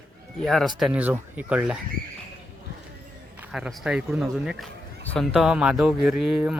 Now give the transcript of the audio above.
या रस्त्याने जो इकडला हा रस्ता, इकडून अजून एक संत माधवगिरी.